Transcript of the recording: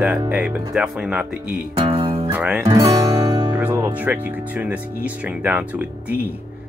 That A, but definitely not the E. All right? There is a little trick. You could tune this E string down to a D.